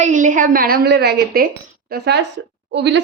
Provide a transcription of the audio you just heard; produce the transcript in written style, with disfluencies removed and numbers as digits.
इले ह्या मॅडमले राग येते. तसाच ओवीला.